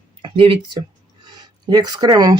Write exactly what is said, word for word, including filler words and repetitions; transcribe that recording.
Дивіться, як з кремом.